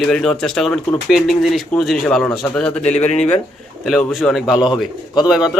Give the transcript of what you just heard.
Delivery নেওয়ার চেষ্টা করবেন। কোনো পেন্ডিং জিনিস কোনো জিনিসে ভালো না, সাথে সাথে ডেলিভারি নেবেন, তাহলে অবশ্যই অনেক ভালো হবে। কত ভাই মাত্র?